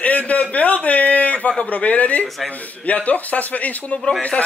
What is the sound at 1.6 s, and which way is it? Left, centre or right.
A man's voice, left.